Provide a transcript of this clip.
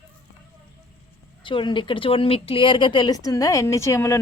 చూడండి, ఇక్కడ చూడండి, మీకు క్లియర్గా తెలుస్తుందా ఎన్ని చీమలు.